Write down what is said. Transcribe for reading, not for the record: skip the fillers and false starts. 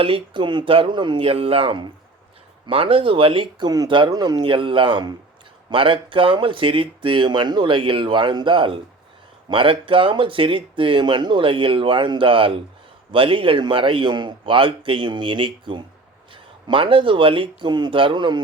வலிக்கும் தருணம் எல்லாம், மனது வலிக்கும் தருணம் எல்லாம் மறக்காமல் சிரித்து மண்ணுலகில் வாழ்ந்தால், மறக்காமல் சிரித்து மண்ணுலகில் வாழ்ந்தால் வலிகள் மறையும், வாழ்க்கையும் இனிக்கும். மனது வலிக்கும் தருணம்.